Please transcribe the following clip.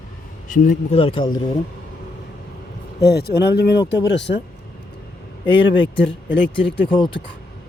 Şimdilik bu kadar kaldırıyorum. Evet, önemli bir nokta burası. Airbag'tir, elektrikli koltuk.